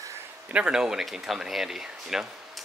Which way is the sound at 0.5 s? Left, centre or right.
Centre.